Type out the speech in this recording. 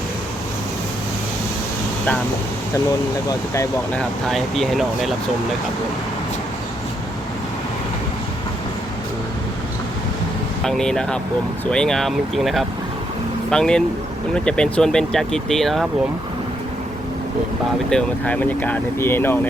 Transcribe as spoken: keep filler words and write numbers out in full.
ตามถนนแล้วก็สกายวอล์กนะครับถ่ายให้พี่ให้น้องได้รับชมนะครับผม ฝั่งนี้นะครับผมสวยงามจริงๆนะครับ ฝั่งนี้มันจะเป็นสวนเบญจกิตินะครับผม นี่บาไปเติมมาถ่ายบรรยากาศให้พี่ให้น้องได้